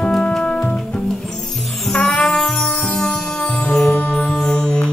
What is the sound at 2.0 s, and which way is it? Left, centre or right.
Music, centre.